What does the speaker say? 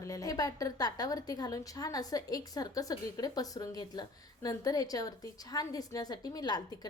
हे बॅटर ताटावरती घालून छान असं एकसारखं सगळीकडे पसरून घेतलं. नंतर याच्यावरती छान दिसण्यासाठी मी लाल तिखट.